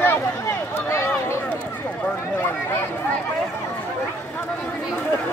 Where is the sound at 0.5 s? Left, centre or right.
Left.